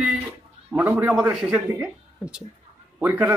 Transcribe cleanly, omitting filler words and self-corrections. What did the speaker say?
মোটামুটি আমাদের শেষের দিকে। আচ্ছা। পরীক্ষাটা।